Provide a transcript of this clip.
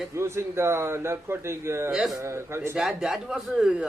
Using the narcotic Yes, culture. That was.